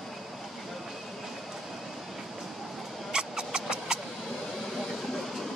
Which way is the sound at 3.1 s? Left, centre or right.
Centre.